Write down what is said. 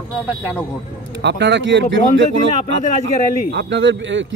ঘটনাটা কেন ঘটলো? আপনারা কি এর বিরুদ্ধে কোনো আপনাদের আজকে র্যালি আপনাদের?